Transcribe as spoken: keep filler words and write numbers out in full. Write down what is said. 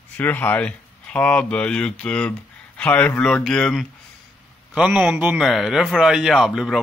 Skriv hei. Ha det, YouTube. Hei, vloggen. Kan noen donere, for det er jævlig bra.